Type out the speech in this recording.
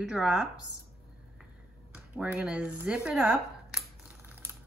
Drops. We're gonna zip it up.